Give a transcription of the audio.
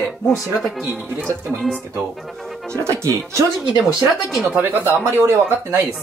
もう白滝入れちゃってもいいんですけど、白滝、正直でも白滝の食べ方あんまり俺分かってないです。